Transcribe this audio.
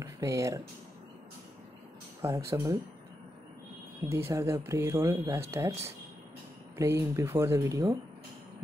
Player. For example, these are the pre-roll ads playing before the video.